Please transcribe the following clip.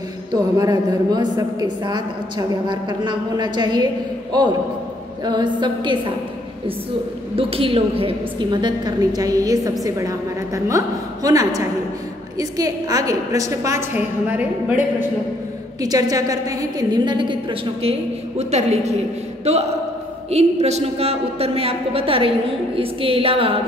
तो हमारा धर्म सबके साथ अच्छा व्यवहार करना होना चाहिए और सबके साथ दुखी लोग हैं उसकी मदद करनी चाहिए, ये सबसे बड़ा हमारा धर्म होना चाहिए। इसके आगे प्रश्न 5 है, हमारे बड़े प्रश्नों की चर्चा करते हैं कि निम्नलिखित प्रश्नों के उत्तर लिखिए। तो इन प्रश्नों का उत्तर मैं आपको बता रही हूँ। इसके अलावा।